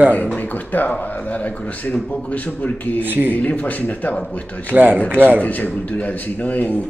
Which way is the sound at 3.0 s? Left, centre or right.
Right.